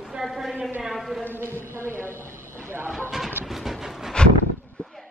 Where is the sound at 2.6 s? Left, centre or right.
Right.